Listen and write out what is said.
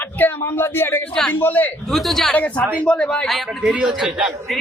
আটকে মামলা দিয়ে এটাকে স্বাধীন বলে? দ্রুত যান। এটাকে স্বাধীন বলে ভাই? দেরি হচ্ছে।